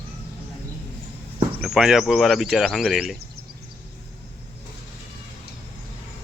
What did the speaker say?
ને પાંજરાપોળ વાળા બિચારા હંગરે લે.